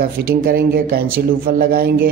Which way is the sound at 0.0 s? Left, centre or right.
Right.